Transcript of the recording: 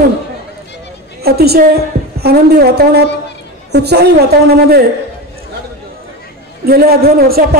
अतिशय आनंदी वातावरणात, उत्साही वातावरणामध्ये गेल्या 2 वर्षापासून.